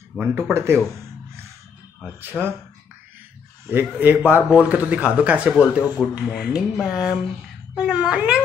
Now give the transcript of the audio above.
1 2 पढ़ते हो? अच्छा, एक बार बोल के तो दिखा दो कैसे बोलते हो। Good morning ma'am. Good morning.